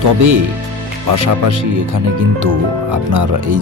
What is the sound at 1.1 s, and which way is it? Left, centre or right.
Speech, right.